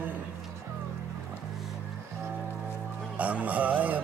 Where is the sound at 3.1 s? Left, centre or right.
Right.